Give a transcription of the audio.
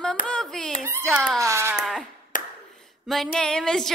A movie star. My name is